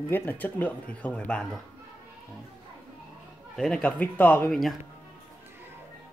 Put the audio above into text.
Biết là chất lượng thì không phải bàn rồi. Đấy là cặp Victor quý vị nhá.